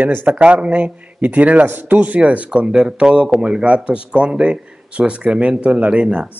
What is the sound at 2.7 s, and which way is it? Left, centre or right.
Speech, right.